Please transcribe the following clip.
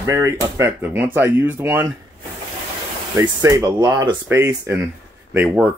Very effective. Once I used one, they save a lot of space and they work.